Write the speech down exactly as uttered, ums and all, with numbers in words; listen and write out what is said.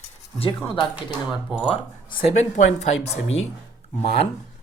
যে কোনো দাগ কেটে নেওয়ার পর seven point five semi মান।